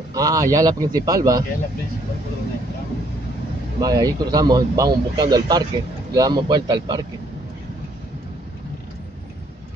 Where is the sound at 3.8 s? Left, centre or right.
Centre.